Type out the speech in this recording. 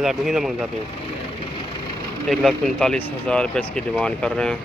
हज़ार ॾूही दा मंगदा पे। 1,45,000 रुपये इसकी डिमांड कर रहे हैं।